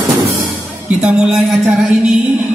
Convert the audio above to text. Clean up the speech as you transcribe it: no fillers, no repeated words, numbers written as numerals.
Kita mulai acara ini.